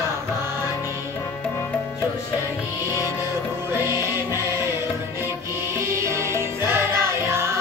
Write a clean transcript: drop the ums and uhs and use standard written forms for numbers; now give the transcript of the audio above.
कहानी, जो शहीद हुए हैं उनकी जरा।